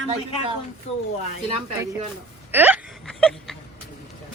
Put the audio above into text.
ได้ค่ะคนสวย สิน้ำแปลเพื่อน เออ